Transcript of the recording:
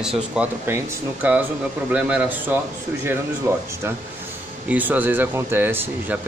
Seus quatro pentes. No caso, meu problema era só sujeira no slot, tá? Isso às vezes acontece, já.